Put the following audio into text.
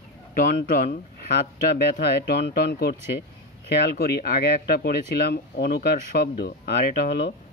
টনটন, হাতটা ব্যথায় টনটন করছে। খেয়াল করি, আগে একটা পড়েছিলাম অনুকার শব্দ, আর এটা হলো।